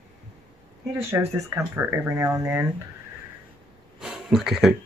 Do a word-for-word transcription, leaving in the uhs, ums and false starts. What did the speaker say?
He just shows discomfort every now and then. Look at him.